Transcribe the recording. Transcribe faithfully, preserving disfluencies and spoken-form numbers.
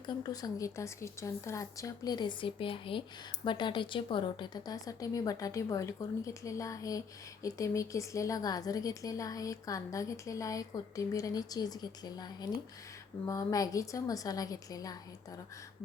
Welcome to Sangeeta's Kitchen. तर आजची आपली रेसिपी आहे बटाट्याचे परोठे. तर त्यासाठी मी बटाटे बॉईल करून घेतलेला आहे. इथे मी किसलेला गाजर घेतलेला आहे, कांदा घेतलेला आहे, कोथिंबीर आणि चीज घेतलेला आहे आणि म मॅगीचा मसाला घेतलेला आहे. तर.